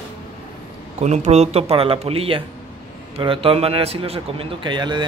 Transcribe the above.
Con un producto para la polilla. Pero de todas maneras sí les recomiendo que allá le den.